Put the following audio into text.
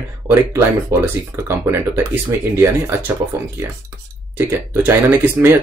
और एक climate policy का कंपोनेंट होता है। इसमें इंडिया ने अच्छा परफॉर्म किया, ठीक है। तो चाइना ने किसमें?